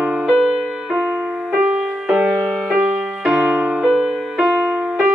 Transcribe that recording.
(no speech)